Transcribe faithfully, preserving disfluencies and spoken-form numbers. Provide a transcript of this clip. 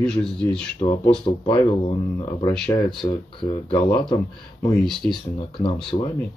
Вижу здесь, что апостол Павел, он обращается к галатам, ну и, естественно, к нам с вами.